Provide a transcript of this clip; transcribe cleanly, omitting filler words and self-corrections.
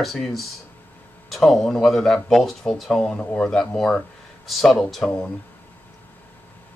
Pharisees' tone, whether that boastful tone or that more subtle tone,